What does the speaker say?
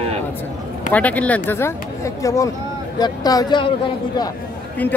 আচ্ছা, কয়টা কিনলেন চাচা? কেবল একটা হয়েছে, আর ওখানে দুইটা তিনটা।